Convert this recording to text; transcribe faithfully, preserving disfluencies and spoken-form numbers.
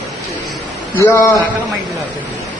या.